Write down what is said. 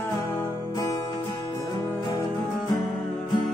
(no speech)